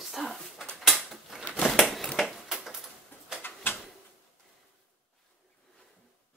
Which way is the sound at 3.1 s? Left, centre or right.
Left.